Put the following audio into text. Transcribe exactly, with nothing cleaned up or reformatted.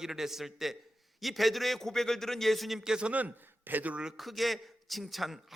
했을 때 이 베드로의 고백을 들은 예수님께서는 베드로를 크게 칭찬.